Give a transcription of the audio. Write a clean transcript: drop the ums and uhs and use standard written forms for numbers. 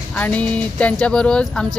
आणि त्यांच्याबरोबर आमचे.